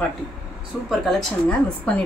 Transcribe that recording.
40. Super கலெக்ஷனுங்க, miss பண்ணி.